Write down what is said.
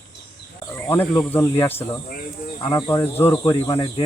অনেক লোকজন নিয়ে আসছিল, আনার পরে জোর করি মানে।